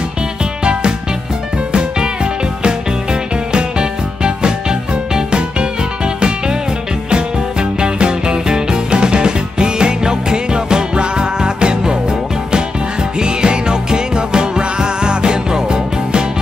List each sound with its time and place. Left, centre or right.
1.7 s music: right
7.8 s music: right